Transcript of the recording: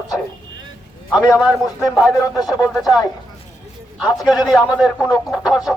আমি আমার মুসলিম ভাইদের উদ্দেশ্যে বলতে চাই, আজকে যদি আমাদের কোনো কুফার।